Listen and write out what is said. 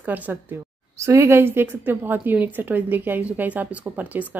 कर सकते हो। सो ये गाइस देख सकते हो बहुत ही यूनिक सा टॉयज लेके आई हूँ। सो गाइस आप इसको परचेज कर।